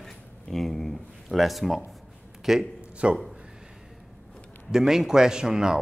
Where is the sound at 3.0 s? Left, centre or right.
Right.